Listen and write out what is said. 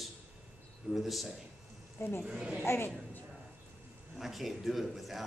Who are the same. Amen. Amen. I can't do it without.